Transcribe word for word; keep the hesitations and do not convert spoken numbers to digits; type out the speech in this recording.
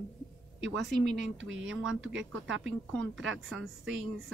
It was imminent. We didn't want to get caught up in contracts and things.